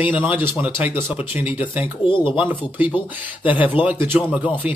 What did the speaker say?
And I just want to take this opportunity to thank all the wonderful people that have liked the John McGough.